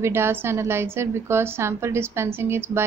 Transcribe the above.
VIDAS analyzer because sample dispensing is by